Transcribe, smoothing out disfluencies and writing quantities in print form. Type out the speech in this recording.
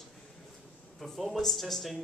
Performance testing.